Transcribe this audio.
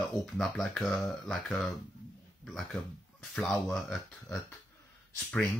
Open up like a flower at spring.